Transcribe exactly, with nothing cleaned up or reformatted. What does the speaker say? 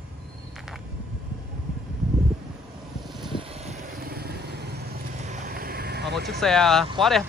Một chiếc xe quá đẹp.